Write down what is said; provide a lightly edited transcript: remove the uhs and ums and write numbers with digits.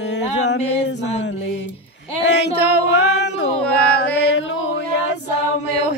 A mesma lei, entoando aleluias ao meu.